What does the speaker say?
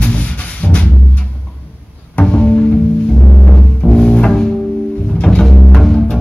(no speech)